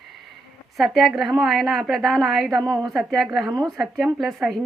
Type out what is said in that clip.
సత్యాగ్రహము ఆయన ప్రధాన ఆయుధము. సత్యాగ్రహము సత్యం ప్లస్ అహింస.